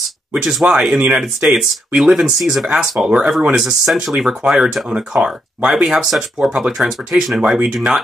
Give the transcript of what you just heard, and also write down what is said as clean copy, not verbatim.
Which is why, in the United States, we live in seas of asphalt where everyone is essentially required to own a car. Why we have such poor public transportation and why we do not